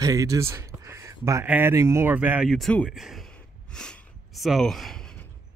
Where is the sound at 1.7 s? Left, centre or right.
Right.